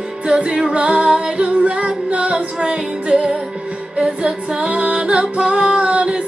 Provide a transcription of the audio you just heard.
Does he ride a red-nosed reindeer? Is a ton upon his